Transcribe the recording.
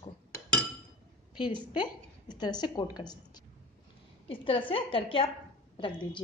फिर इस पर इस तरह से कोट कर दीजिए। इस तरह से करके आप रख दीजिए।